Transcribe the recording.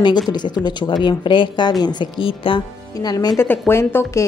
También que utilices tu lechuga bien fresca, bien sequita. Finalmente te cuento que